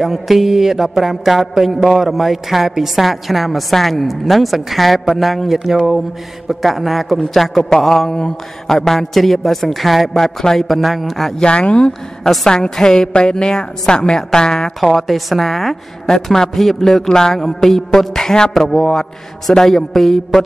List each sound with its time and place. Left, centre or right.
0.0 s mantra: centre
5.5 s speech: centre
6.6 s mantra: centre
11.4 s speech: left
12.4 s a woman's voice: centre
14.8 s a woman's voice: centre